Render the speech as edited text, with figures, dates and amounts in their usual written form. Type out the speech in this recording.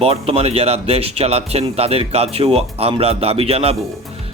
বর্তমানে যারা দেশ চালাচ্ছেন তাদের কাছেও আমরা দাবি জানাবো।